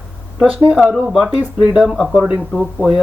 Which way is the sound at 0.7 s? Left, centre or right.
Centre.